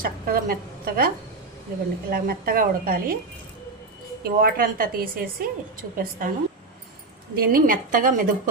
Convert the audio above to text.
చక్కగా మెత్తగా ఇదిగోండి ఇలా మెత్తగా ఉడకాలి. ఈ వాటర్ అంతా తీసేసి చూపిస్తాను. దీన్ని మెత్తగా మెదుపుకో.